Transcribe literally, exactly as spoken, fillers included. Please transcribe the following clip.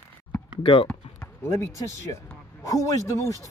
Go. Libby Tisha, who was the most